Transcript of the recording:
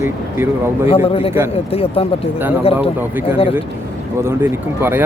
തിരു റൗളയിൽ എത്താൻ പറ്റിയത്. എത്താൻ അള്ളാഹു തൗഫീഖ് നൽകിയത്. അപ്പോൾ അതുകൊണ്ട് എനിക്കും പറയാൻ.